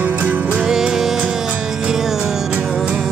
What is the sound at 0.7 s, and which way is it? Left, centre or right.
Music, centre.